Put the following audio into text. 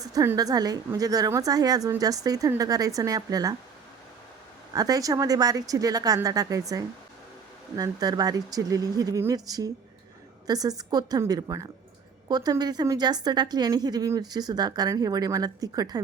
थंड झाले, म्हणजे गरमच आहे अजून, जास्तही थंड करायचं नाही आपल्याला. आता याच्यामध्ये बारीक चिरलेला कांदा टाकायचा आहे, नंतर बारीक चिरलेली हिरवी मिरची, तसंच कोथिंबीर पण. कोथिंबीर इथं मी जास्त टाकली आणि हिरवी मिरचीसुद्धा, कारण हे वडे मला तिखट हवे.